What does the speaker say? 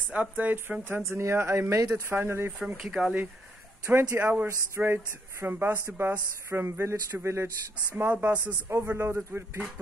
Update from Tanzania. I made it finally from Kigali. 20 hours straight from bus to bus, from village to village, small buses overloaded with people.